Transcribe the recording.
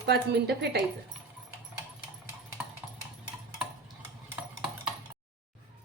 5 मिनिटं फेटायचं.